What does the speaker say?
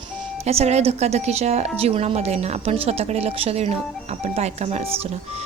ह्या सगळ्या धकाधकीच्या जीवनामध्ये ना आपण स्वतःकडे लक्ष देणं, आपण बायका असतो ना.